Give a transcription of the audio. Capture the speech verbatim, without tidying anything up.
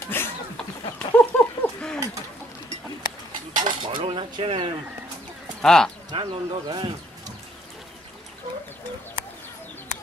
啊。